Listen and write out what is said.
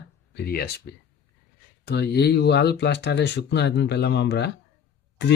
বেরিয়ে আসবে। তো এই ওয়াল প্লাস্টারের শুকনো আয়তন পেলাম আমরা।